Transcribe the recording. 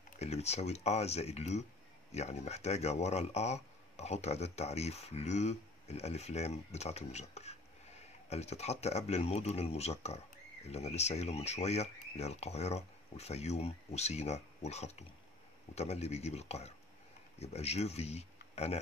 اللي بتساوي à زائد le، يعني محتاجة ورا ال à أحط أداة تعريف le، الألف لام بتاعة المذكر، اللي تتحط قبل المدن المذكرة اللي أنا لسه قايلهم من شوية، اللي هي القاهرة والفيوم وسينا والخرطوم، وتملي بيجيب القاهرة. يبقى je vis أنا.